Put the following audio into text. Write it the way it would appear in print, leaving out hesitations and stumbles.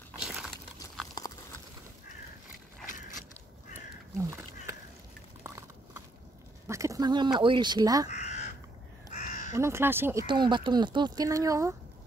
Bakit mga ma-oil sila? Anong klaseng itong bato na to? Tingnan nyo, oh.